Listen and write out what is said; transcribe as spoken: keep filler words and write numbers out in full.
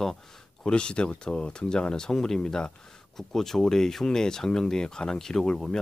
고려시대부터 등장하는 성물입니다. 국고 조올의 흉내 장명 등에 관한 기록을 보면.